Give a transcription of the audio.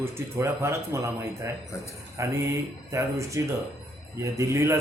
गोष्टी थोड्याफारच मला माहीत आहे. आणि त्या दृष्टीनं जे दिल्लीला.